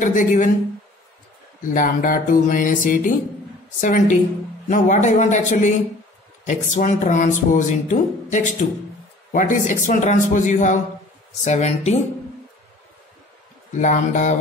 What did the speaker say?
They given lambda 2 minus 80, 70. Now what I want actually, x1 transpose into x2. What is x1 transpose you have? 70 lambda.